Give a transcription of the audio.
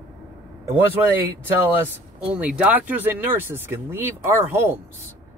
And once when they tell us only doctors and nurses can leave our homes.